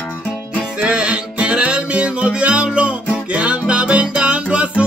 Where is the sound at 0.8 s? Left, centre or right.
Centre.